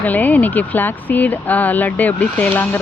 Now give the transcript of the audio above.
இன்றைக்கி ஃப்ளாக்ஸீட் லட்டு எப்படி செய்யலாங்கிறத.